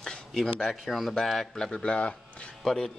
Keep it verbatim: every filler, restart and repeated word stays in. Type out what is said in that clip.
Even back here on the back, blah, blah, blah. But it